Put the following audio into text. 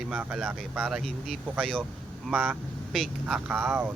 Mga kalaki, para hindi po kayo ma-fake account.